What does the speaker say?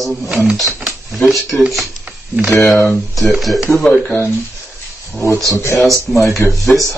Und wichtig, der Übergang, wo zum ersten Mal Gewissheit